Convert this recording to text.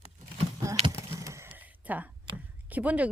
자, 기본적인.